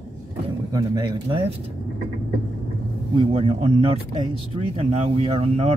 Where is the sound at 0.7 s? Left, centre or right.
Centre.